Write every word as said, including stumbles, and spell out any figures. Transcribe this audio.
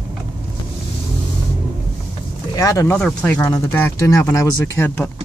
They add another playground in the back. Didn't have when I was a kid, but.